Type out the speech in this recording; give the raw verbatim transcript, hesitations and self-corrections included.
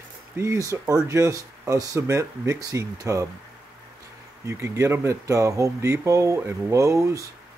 These are just a cement mixing tub. You can get them at uh, Home Depot and Lowe's.